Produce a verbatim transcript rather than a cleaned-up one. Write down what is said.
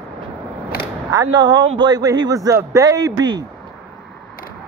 I know homeboy when he was a baby.